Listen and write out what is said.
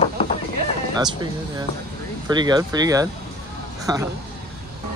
That's pretty good, yeah. Pretty good, pretty good.